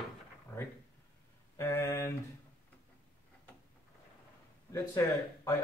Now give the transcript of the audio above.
Right? And let's say I